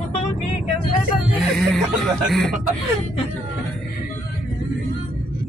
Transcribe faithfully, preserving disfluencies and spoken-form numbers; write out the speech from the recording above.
Okay, kasi.